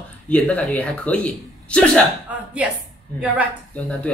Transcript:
演的感觉也还可以，是不是？啊，Yes，you're right。对，那对。